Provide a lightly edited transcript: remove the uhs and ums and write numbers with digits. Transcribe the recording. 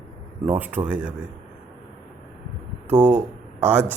নষ্ট হয়ে যাবে। তো আজ।